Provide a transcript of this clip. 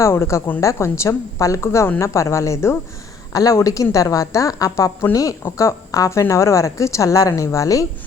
ఉడకకుండా కొంచెం పలుకుగా ఉన్నా పర్వాలేదు. అలా ఉడికిన తర్వాత ఆ పప్పుని ఒక half an hour వరకు చల్లారనివ్వాలి.